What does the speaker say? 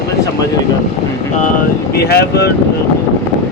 Sambhajinagar. We have.